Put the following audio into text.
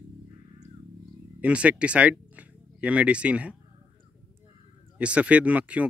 Insecticide ये medicine है। ये सफ़ेद मक्खियों।